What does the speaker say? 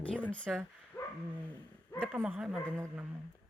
Ділимося, допомагаємо один одному.